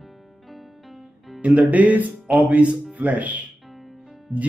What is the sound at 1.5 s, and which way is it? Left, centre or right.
Speech, right.